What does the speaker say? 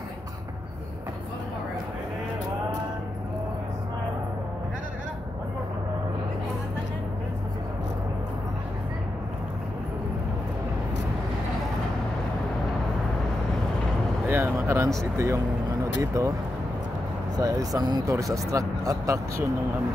Ayan mga karans, ito yung ano dito sa isang tourist attraction ng